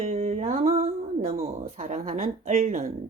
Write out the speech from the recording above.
너무너무 사랑하는 얼른.